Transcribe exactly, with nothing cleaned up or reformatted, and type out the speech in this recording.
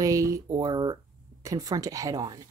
Or confront it head on.